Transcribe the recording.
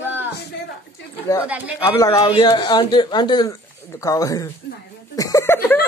अब लगाओगे aunty, aunty खाओ।